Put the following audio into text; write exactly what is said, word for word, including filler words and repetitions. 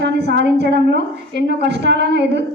సాధించడంలో ఎన్నో కష్టాలను ఎదు.